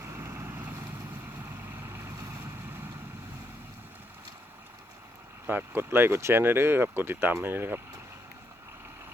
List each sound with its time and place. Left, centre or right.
0.0 s vehicle: right
1.7 s vehicle: right
5.5 s speech: right